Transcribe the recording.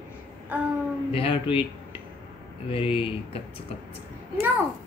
They have to eat very kaccha kaccha. No.